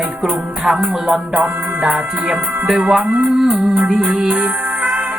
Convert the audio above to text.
กรุงทั้งลอนดอนด่าเทียมโดยหวัง ดี